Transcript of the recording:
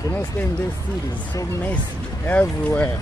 You know, stay in this city, it's so messy everywhere.